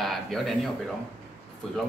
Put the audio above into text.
เดี๋ยวแดเนียลไปร้องฝึกร้อง